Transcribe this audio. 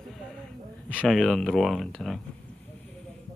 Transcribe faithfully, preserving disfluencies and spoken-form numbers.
ایشان جدن درو منتنا.